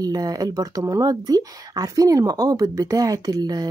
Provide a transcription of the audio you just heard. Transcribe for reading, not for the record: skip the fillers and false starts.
البرطمانات دي، عارفين المقابض بتاعه.